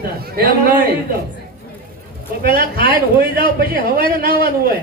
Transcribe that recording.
એમ નહીં. તો પેલા ખાઈને હોઈ જાવ, પછી હવારે નાહવાનું હોય.